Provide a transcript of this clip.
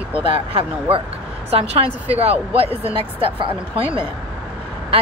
People that have no work. So I'm trying to figure out what is the next step for unemployment.